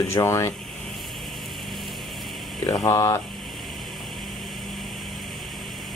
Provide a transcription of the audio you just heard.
The joint, get it hot.